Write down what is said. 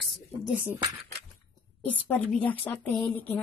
जैसे इस पर भी रख सकते हैं, लेकिन।